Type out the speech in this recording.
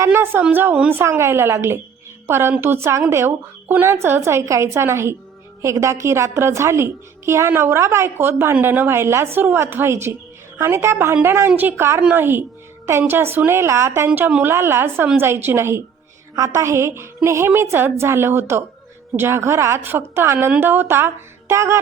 त्यांना समजावून सांगायला लागले. परंतु चांगदेव कुणाचंच ऐकायचा नाही. एकदा की रात्र झाली की ह्या नवरा बायकोत भांडणं व्हायला सुरुवात व्हायची आणि त्या भांडणांची कारणंही त्यांच्या सुनेला, त्यांच्या मुलाला समजायची नाही. आता हे नेहमीचंच झालं होतं. ज्या घरात फक्त आनंद होता त्या घरात.